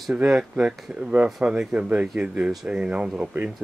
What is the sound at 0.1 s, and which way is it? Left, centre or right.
Speech, right.